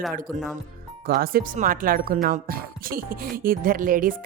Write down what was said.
ఆడుకున్నాం, గాసిప్స్ మాట్లాడుకున్నాం. ఇద్దరు లేడీస్.